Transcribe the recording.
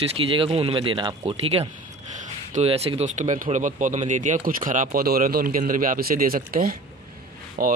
कीजिएगा कि उनमें देना आपको, ठीक है। तो जैसे कि दोस्तों मैं थोड़े बहुत पौधों में दे दिया, कुछ ख़राब पौधे हो रहे हैं तो उनके अंदर भी आप इसे दे सकते हैं। और।